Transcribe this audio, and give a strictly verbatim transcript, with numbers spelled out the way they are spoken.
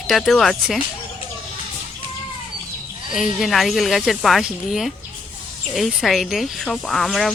এটাতেও আছে। এই যে নারিকেল গাছের পাশ দিয়ে এই সাইডে সব আমরা।